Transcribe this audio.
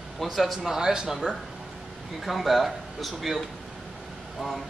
Once that's in the highest number, you can come back. This will be a